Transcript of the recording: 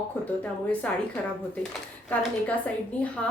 होतं, त्यामुळे साडी खराब होते, कारण एका साईडनी हा.